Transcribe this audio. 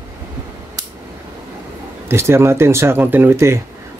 Tester natin sa continuity.